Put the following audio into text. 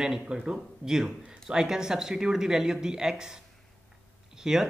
Than equal to 0. So I can substitute the value of the x here.